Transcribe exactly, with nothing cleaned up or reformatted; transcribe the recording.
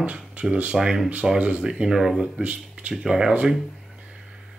to the same size as the inner of the, this particular housing.